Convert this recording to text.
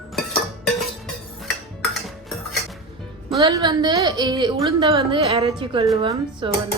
முதல் வந்து உளுந்தை வந்து அரைச்சி கொள்ளுவோம். ஸோ வந்து